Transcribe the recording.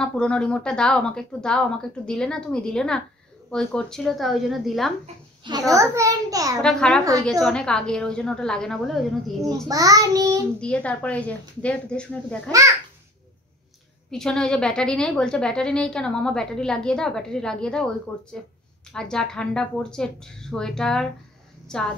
পুরোনো রিমোটটা দাও আমাকে একটু, দাও আমাকে একটু, দিলে না তুমি, দিলে না, ওই করছিল, তা ওই জন্য দিলাম। ওটা খারাপ হয়ে গেছে অনেক আগের, ওই জন্য ওটা লাগে না বলে ওই জন্য দিয়ে দিয়েছি। দিয়ে তারপরে এই যে দে একটু, দে শুনে একটু দেখায়। পিছনে ওই যে ব্যাটারি নেই বলছে, ব্যাটারি নেই কেন মামা, ব্যাটারি লাগিয়ে দাও, ব্যাটারি লাগিয়ে দাও, ওই করছে। আর যা ঠান্ডা পড়ছে, সোয়েটার চাদর।